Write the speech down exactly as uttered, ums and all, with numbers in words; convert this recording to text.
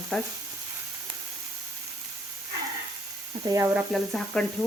तास. आता यावर आपल्याला झाकण ठेवून.